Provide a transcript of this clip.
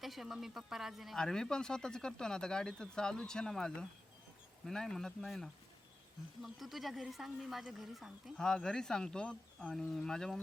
त्याशिवाय mummy papa राजी नाही. अरे मी पण स्वतःच करतो ना आता, गाडी तर चालूच आहे ना माझं, मी नाही म्हणत नाही ना. मग तू तुझ्या घरी सांग, मी माझ्या घरी सांगते. हा, घरी सांगतो आणि माझ्या मम्मी.